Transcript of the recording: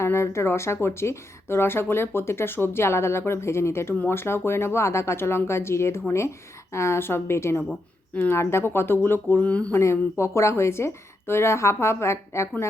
একটা রসা করছি, তো রসা করলে প্রত্যেকটা সবজি আলাদা আলাদা করে ভেজে নিতে, একটু মশলাও করে নেবো, আদা কাঁচা লঙ্কা জিরে ধনে সব বেটে নেবো। আর দেখো কতগুলো মানে পকোড়া হয়েছে। তো এরা হাফ হাফ এখন।